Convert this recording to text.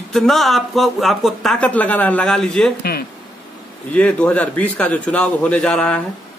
जितना आपको ताकत लगाना है लगा लीजिए। ये 2020 का जो चुनाव होने जा रहा है।